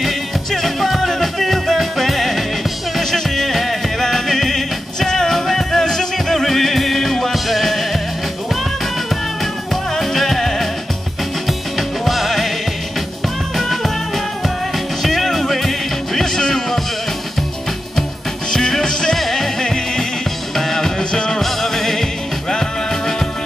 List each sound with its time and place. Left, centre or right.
0.5 s music: centre
9.9 s music: centre
12.0 s music: centre
13.6 s music: centre
18.5 s music: centre
21.1 s music: centre
21.4 s music: centre